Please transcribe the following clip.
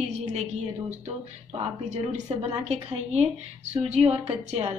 ही लगी है दोस्तों, तो आप भी ज़रूर इसे बना के खाइए, सूजी और कच्चे आलू।